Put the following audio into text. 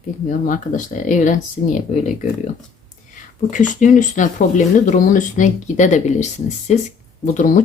Bilmiyorum arkadaşlar, evren sizi niye böyle görüyor. Bu küslüğün üstüne, problemli durumun üstüne gidebilirsiniz siz. Bu durumu.